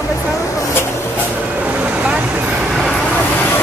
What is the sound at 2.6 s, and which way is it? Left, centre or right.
Vehicle, centre.